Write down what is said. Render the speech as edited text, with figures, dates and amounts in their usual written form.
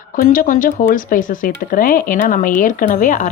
கொஞ்சம் கொஞ்சம் whole spices சேர்த்துக்கிறேன். ஏன்னா நம்ம ஏற்கனவே